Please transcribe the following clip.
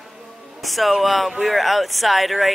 So we were outside right